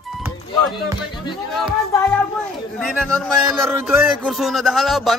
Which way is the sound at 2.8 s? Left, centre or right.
Centre.